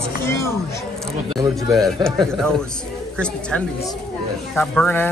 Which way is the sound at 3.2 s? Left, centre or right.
Centre.